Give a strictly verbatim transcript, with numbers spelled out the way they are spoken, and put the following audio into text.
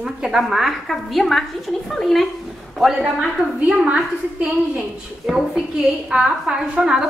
Que é da marca Via Marte. Gente, eu nem falei, né? Olha, é da marca Via Marte esse tênis, gente. Eu fiquei apaixonada.